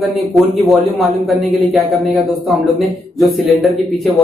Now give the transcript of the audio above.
करनी, कोन की वॉल्यूम मालूम करने के लिए क्या करने का दोस्तों, हम लोग ने जो सिलेंडर के पीछे।